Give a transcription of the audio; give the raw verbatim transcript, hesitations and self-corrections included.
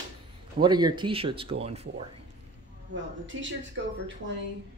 What are your t-shirts going for? Well, the t-shirts go for twenty.